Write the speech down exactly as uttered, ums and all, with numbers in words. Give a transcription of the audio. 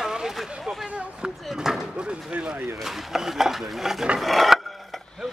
Ik ben heel goed in. Dat is het hele eieren.